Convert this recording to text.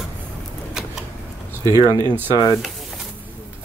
So here on the inside,